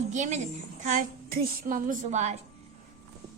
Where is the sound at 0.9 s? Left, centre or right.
Right.